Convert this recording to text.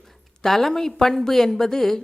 தலைமை பண்பு என்பது.